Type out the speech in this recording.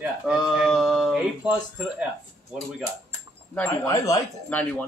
Yeah. And A plus to F. What do we got? 91. I liked it. 91.